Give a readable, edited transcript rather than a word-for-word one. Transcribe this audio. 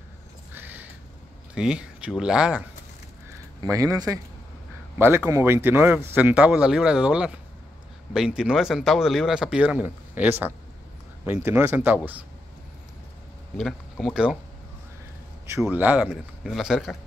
Sí, chulada. Imagínense. Vale como 29 centavos la libra de dólar. 29 centavos de libra esa piedra, miren. Esa. 29 centavos. Miren cómo quedó. Chulada, miren. Miren la cerca.